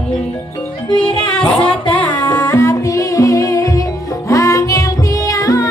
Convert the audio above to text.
Wirasatati angel.